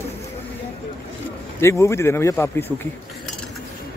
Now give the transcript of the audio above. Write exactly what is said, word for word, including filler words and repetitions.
एक वो भी दे देना भैया पापड़ी सूखी।